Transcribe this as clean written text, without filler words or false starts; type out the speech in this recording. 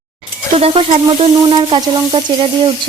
তো দেখো স্বাদ মতো নুন আর কাঁচা লঙ্কা চেরা দিয়ে উচ্ছে।